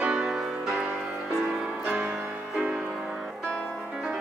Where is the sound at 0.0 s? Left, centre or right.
Centre.